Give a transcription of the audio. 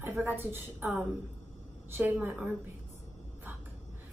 I forgot to shave my armpits. Fuck.